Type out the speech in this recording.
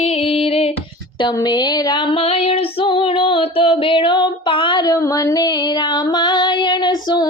રે. તમે રામાયણ સુણો તો બેડો પાર, મને રામાયણ.